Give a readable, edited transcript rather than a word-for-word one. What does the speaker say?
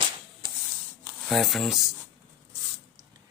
Hi friends.